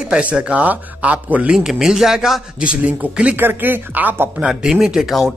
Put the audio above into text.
पैसे का आपको लिंक मिल जाएगा, जिस लिंक को क्लिक करके आप अपना डीमैट अकाउंट।